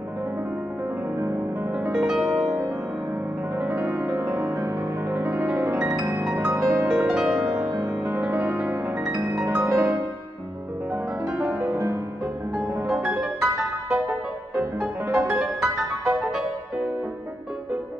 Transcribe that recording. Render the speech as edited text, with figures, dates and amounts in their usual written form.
(no speech)